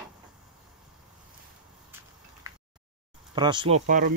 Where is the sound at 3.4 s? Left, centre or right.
Centre.